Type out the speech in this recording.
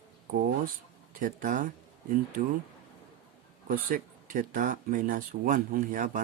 Cos theta into cosec theta minus 1 hong hi a.